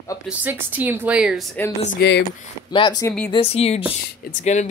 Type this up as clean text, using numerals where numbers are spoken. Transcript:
Up to 16 players in this game. Map's gonna be this huge. It's gonna